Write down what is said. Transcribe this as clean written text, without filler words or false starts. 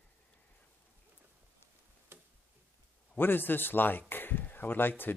What is this like? I would like to